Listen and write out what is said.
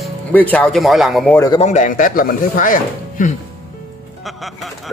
Không biết sao chứ mỗi lần mà mua được cái bóng đèn test là mình thấy khoái à.